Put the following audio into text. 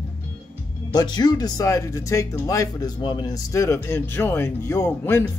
But you decided to take the life of this woman instead of enjoying your windfall.